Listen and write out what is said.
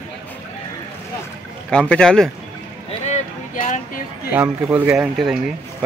काम पे चालू? काम की फुल गारंटी रहेंगी।